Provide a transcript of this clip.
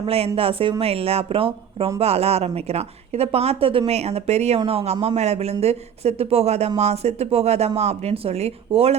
எந்த அசைவுமே இல்லை. அப்புறம் ரொம்ப அழ ஆரம்பிக்கிறான். இதை பார்த்ததுமே அந்த பெரியவனும் அவங்க அம்மா மேலே விழுந்து செத்து போகாதம்மா, செத்து போகாதம்மா அப்படின்னு சொல்லி ஓலை.